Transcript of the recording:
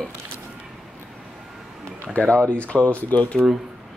I got all these clothes to go through.